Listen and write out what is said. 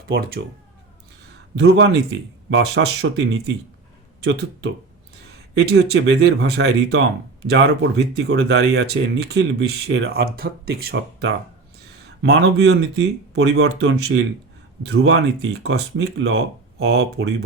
তাৎপর্য। ধ্রুবানীতি বা শাশ্বতী নীতি চতুর্থ, এটি হচ্ছে বেদের ভাষায় ঋতম, যার উপর ভিত্তি করে দাঁড়িয়ে আছে নিখিল বিশ্বের আধ্যাত্মিক সত্তা। মানবীয় নীতি পরিবর্তনশীল, ধ্রুবানীতি কসমিক ল অপরিবর্তনশীল।